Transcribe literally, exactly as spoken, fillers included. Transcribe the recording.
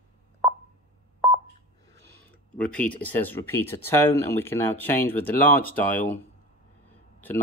Repeat, it says repeat a tone, and we can now change with the large dial to